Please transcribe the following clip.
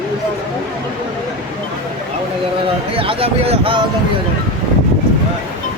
ભાવનગર વાળા એ આગળ. હા, આગળ.